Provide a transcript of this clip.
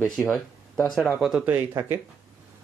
বেশি হয়। তাছাড়া আপাতত এই থাকে।